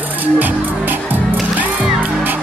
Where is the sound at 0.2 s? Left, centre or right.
Right.